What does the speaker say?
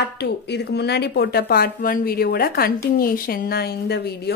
Part 2, இதுக்கு முன்னாடி போட்ட பார்ட் 1 வீடியோவோட கண்டினியூஷன் தான் இந்த வீடியோ.